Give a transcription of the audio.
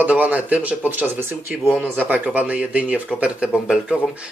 Spowodowane tym, że podczas wysyłki było ono zapakowane jedynie w kopertę bąbelkową.